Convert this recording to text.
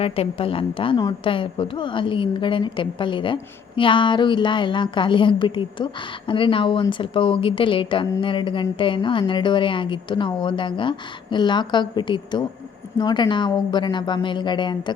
Temple ಅಂತ ನೋಡ್ತಾ ಇರ್ಬೋದು. ಅಲ್ಲಿ ಹಿಂದ್ಗಡೆನೇ ಟೆಂಪಲ್ ಇದೆ. ಯಾರೂ ಇಲ್ಲ, ಎಲ್ಲ ಖಾಲಿ ಆಗಿಬಿಟ್ಟಿತ್ತು. ಅಂದರೆ ನಾವು ಒಂದು ಸ್ವಲ್ಪ ಹೋಗಿದ್ದೆ ಲೇಟ್, 12 ಗಂಟೆ ಏನೋ 12:30 ಆಗಿತ್ತು ನಾವು ಹೋದಾಗ. ಲಾಕ್ ಆಗಿಬಿಟ್ಟಿತ್ತು. ನೋಡೋಣ, ಹೋಗಿ ಬರೋಣ ಬಾ ಮೇಲ್ಗಡೆ ಅಂತ.